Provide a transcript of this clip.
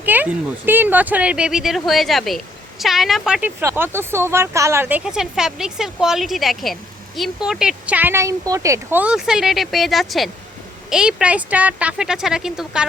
3 বছর। 3 বছরের বেবিদের হয়ে যাবে। China party frock, কত সোভার কালার দেখেছেন, ফ্যাব্রিক্সের কোয়ালিটি দেখেন, imported, China imported, wholesale রেটে পেয়ে যাচ্ছেন। এই প্রাইসটা টাফেটা ছাড়া কিন্তু কারো।